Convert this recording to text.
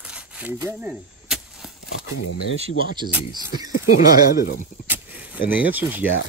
Are you getting any? Oh, come on, man. She watches these when I edit them. And the answer is yes.